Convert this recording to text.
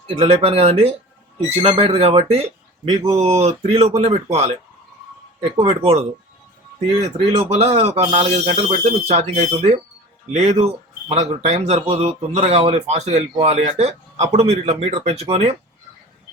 ఇట్లా లేపాను కదండి. ఈ చిన్న బ్యాటరీ కాబట్టి మీకు 3 లోపలనే పెట్టుకోవాలి, ఎక్కువ పెట్టుకోకూడదు. 3 లోపల ఒక 4-5 గంటలు పెడితే మీకు ఛార్జింగ్ అవుతుంది. లేదు మనకు టైం సరిపోదు, తొందరగా కావాలి, ఫాస్ట్గా వెళ్ళిపోవాలి అంటే అప్పుడు మీరు ఇట్లా మీటర్ పెంచుకొని.